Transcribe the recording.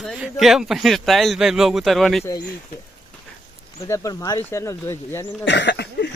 કેમ પણ સ્ટાઇલ ભાઈ બ્લોગ ઉતારવાની? છે ઈ છે બધા, પણ મારી ચેનલ જોઈજો, એની નથી.